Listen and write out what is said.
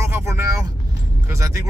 Roja for now, because I think